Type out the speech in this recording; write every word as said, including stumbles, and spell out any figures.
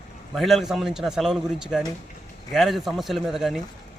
మహిళలకు సంబంధించిన సెలవుల గురించి కానీ, గ్యారేజ్ సమస్యల మీద కానీ.